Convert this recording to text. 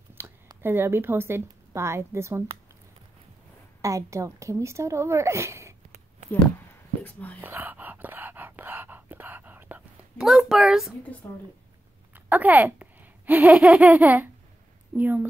Because it'll be posted by this one. I don't. Can we start over? Yeah. Fix my bloopers. You can start it. Okay. You almost.